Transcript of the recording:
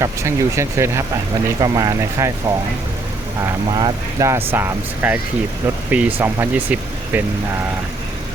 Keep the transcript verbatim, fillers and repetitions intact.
กับช่างยูเช่นเคยนะครับอ่ะวันนี้ก็มาในค่ายของ มาสด้าสาม Skyactiv รถปี สองพันยี่สิบ เป็นอ่า